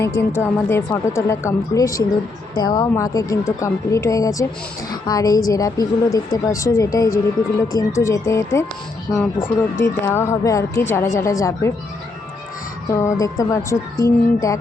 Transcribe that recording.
কিন্তু আমাদের ফটো তোলা কমপ্লিট, সিঁদুর দেওয়াও মাকে কিন্তু কমপ্লিট হয়ে গেছে। আর এই জেলাপিগুলো দেখতে পাচ্ছ যেটা, এই জিলিপিগুলো কিন্তু যেতে যেতে পুকুর অবধি দেওয়া হবে আর কি, যারা যারা যাবে। তো দেখতে পাচ্ছ তিন।